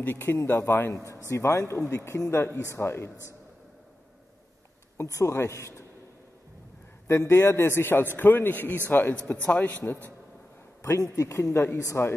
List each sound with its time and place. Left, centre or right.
0.0 s speech: left
1.3 s speech: left
5.0 s speech: left
5.3 s speech: left
7.1 s a man's voice: left
10.8 s speech: left